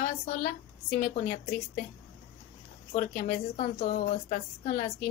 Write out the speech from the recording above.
Sola, sí me ponía triste, porque a veces cuando estás con las